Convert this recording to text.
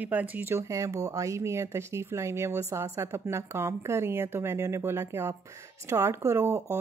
बाजी जो हैं वो आई हुई हैं, तशरीफ़ लाई हुई हैं, वो साथ साथ अपना काम कर रही हैं। तो मैंने उन्हें बोला कि आप स्टार्ट करो।